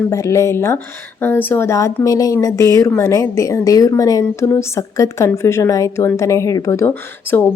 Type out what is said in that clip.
ಬರಲೇ ಇಲ್ಲ. ಸೊ ಅದಾದಮೇಲೆ ಇನ್ನು ದೇವ್ರ ಮನೆ ಅಂತೂ ಸಖತ್ ಕನ್ಫ್ಯೂಷನ್ ಆಯಿತು ಅಂತಲೇ ಹೇಳ್ಬೋದು. ಸೊ.